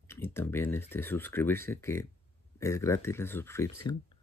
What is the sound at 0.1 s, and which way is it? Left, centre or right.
Speech, centre.